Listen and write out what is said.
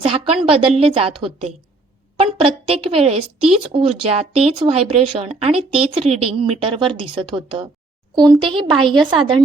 झाकण बदलले जात होते, पण प्रत्येक वेळेस तीच ऊर्जा, तेच व्हायब्रेशन आणि तेच रीडिंग मीटरवर दिसत होतं. कोणतेही बाह्य साधन.